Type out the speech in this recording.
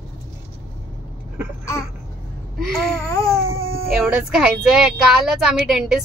एवढंच खायचंय. कालच आम्ही डेंटिस्ट.